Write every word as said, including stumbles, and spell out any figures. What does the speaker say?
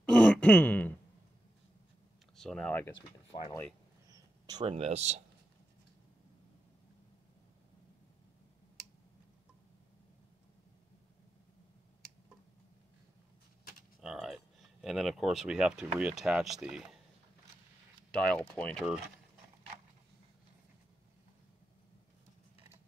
So now I guess we can finally trim this. All right, and then of course we have to reattach the dial pointer.